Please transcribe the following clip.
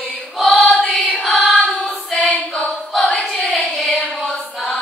Ходи, Ганусенько, повечеряємо з нами.